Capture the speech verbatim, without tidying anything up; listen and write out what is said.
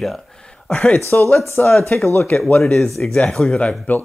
All right, so let's uh, take a look at what it is exactly that I've built.